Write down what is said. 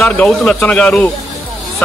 గౌతు లచ్చన్న గారు.